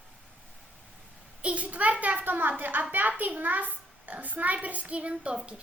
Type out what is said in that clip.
І четверте автомати, а п'ятий в нас снайперські винтовки.